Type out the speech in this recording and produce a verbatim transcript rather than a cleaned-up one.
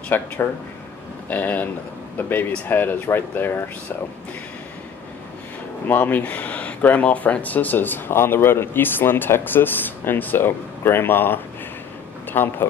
Checked her, and the baby's head is right there, so Mommy, Grandma Francis is on the road in Eastland, Texas, and so Grandma Tompo.